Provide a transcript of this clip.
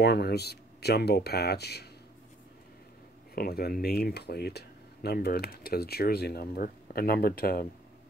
Formers jumbo patch from like a nameplate, numbered to his jersey number, or numbered to.